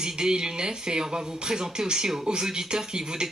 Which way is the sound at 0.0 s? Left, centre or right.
Centre.